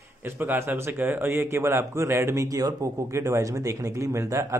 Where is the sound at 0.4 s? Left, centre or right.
Right.